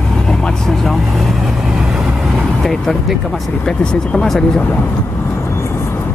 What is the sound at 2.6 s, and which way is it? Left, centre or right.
Speech, centre.